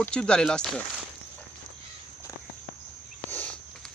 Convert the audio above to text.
Chip झालेलं असतं.